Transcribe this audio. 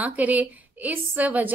करे, इस वजह।